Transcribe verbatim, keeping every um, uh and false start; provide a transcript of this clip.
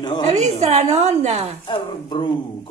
Hai visto la nonna?